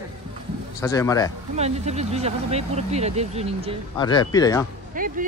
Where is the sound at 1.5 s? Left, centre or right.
Centre.